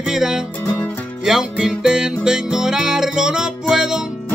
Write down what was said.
Vida, y aunque intento ignorarlo no puedo.